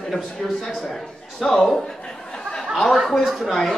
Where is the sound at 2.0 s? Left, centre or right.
Left.